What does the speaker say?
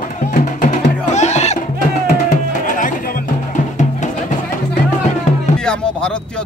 ଆମ ଭାରତୀୟ।